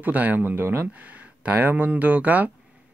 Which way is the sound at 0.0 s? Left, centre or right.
Right.